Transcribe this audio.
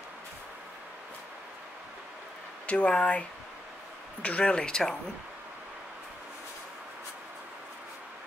Do I drill it on?